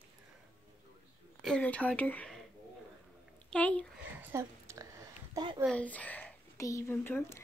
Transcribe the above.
And a charger. Yay! So that was the room tour.